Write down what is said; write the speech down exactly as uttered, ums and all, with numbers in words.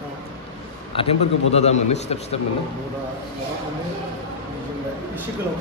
आथिंफोरखौ बदादा mono, सिथाब सिथाब mono. बदा माबा mono, एसे गोलाव।